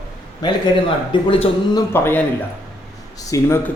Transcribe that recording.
മേലെ കയറി ഒന്ന് അടിപൊളിച്ചൊന്നും പറയാനില്ല. സിനിമയ്ക്ക്.